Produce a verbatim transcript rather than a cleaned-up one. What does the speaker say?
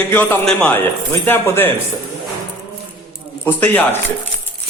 Як його там немає. Ну йдемо подивимося. Пустий ящик.